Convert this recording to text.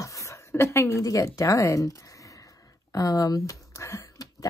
That I need to get done.